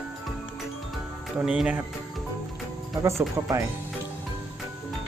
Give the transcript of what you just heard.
ตัวนี้นะครับ แล้วก็สุบเข้าไป